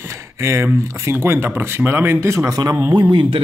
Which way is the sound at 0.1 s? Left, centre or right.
Right.